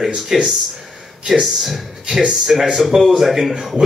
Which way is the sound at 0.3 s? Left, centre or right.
Centre.